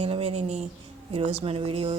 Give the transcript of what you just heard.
నీలవేణిని. ఈరోజు మన వీడియో.